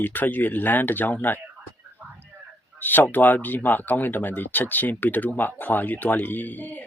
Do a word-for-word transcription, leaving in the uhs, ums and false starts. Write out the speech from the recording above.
ထွက်၍လမ်းတစ်ကြောင်း၌ရှောက်သွားပြီးမှကောင်းကင်တမန်သည်ချက်ချင်းပေတရုမှခွာ၍သွားလေ၏။